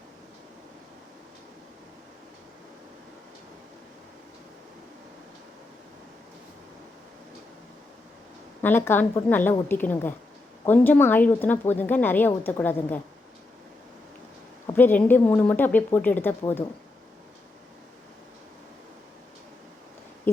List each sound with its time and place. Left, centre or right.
8.6 s a woman's voice: centre
14.7 s a woman's voice: centre
20.3 s a sound: centre